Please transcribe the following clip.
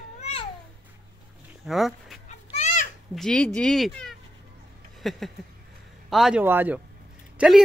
हाँ जी जी, आ जाओ आ जाओ, चलिए।